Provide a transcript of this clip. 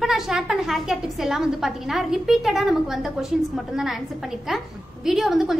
இப்போ நான் ஷேர் பண்ண hair care tips எல்லாம் வந்து பார்த்தீங்கன்னா ரிப்பீட்டடாக நமக்கு வந்த கொஷின்ஸ்க்கு மட்டும் தான் நான் ஆன்சர் பண்ணியிருக்கேன். வீடியோ வந்து கொஞ்சம்